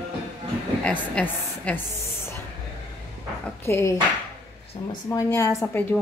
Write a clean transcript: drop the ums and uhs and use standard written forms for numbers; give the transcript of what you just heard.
S S S. Oke, sama semuanya, sampai jumpa.